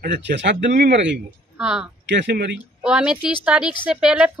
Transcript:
अच्छा, 6-7 दिन में मर गई वो? हाँ। कैसे मरी? वो हमें 30 तारीख से पहले।